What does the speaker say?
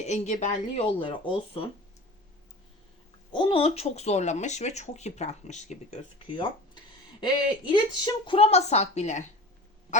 Engebelli yolları olsun. Onu çok zorlamış ve çok yıpratmış gibi gözüküyor. İletişim kuramasak bile.